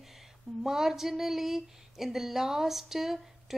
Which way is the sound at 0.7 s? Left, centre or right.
Centre.